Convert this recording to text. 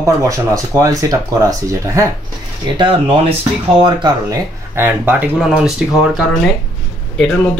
Copper বসানো আছে, coil set up করা আছে যেটা। হ্যাঁ, এটা নন স্টিক হওয়ার কারণে অ্যান্ড বাটিগুলো নন স্টিক হওয়ার কারণে এটার মধ্যে।